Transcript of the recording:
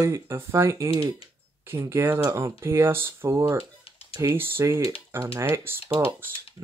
I think you can get it on PS4, PC and Xbox.